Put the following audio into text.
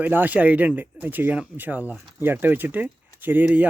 Last idea ഉണ്ട്, അത് ചെയ്യണം ഇൻഷാ അള്ളാ. ഈ അട്ട വെച്ചിട്ട് ചെറിയ ഈ.